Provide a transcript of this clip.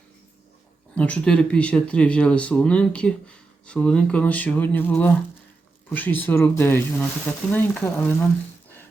На 4,53 взяли солонинки. Солонинка у нас сьогодні була по 6,49. Вона така тоненька, але нам.